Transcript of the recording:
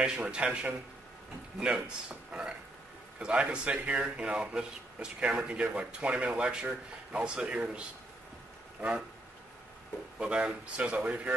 Retention, notes. All right. Because I can sit here, you know, Mr. Cameron can give like 20-minute lecture, and I'll sit here and just, all right. But then as soon as I leave here,